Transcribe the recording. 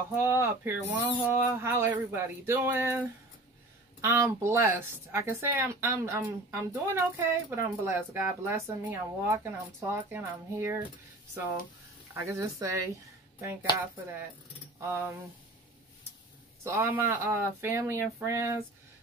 Haul, a Pier 1 haul. How everybody doing? I'm blessed. I can say I'm doing okay, but I'm blessed. God blessing me. I'm walking, I'm talking, I'm here. So I can just say thank God for that. So all my family and friends,